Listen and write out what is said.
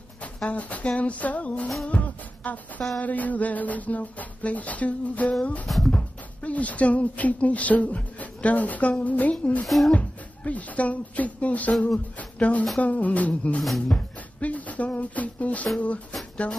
I can so. Outside of you there is no place to go. Please don't treat me so doggone mean. Please don't treat me so doggone mean. Please don't treat me so.